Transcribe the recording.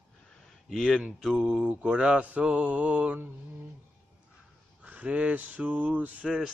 Y en tu corazón Jesús.